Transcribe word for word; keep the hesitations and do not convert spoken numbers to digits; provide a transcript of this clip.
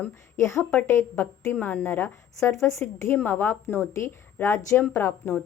ಯಃ ಪಠೇತ್ ಭಕ್ತಿಮಾನ್ನರಃ ಸರ್ವಸಿದ್ಧಿಮವಾಪ್ನೋತಿ ರಾಜ್ಯಂ ಪ್ರಾಪ್ನೋತಿ.